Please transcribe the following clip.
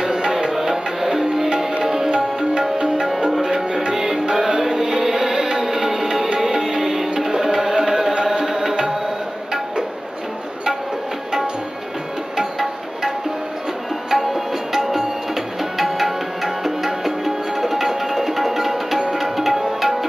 (no speech)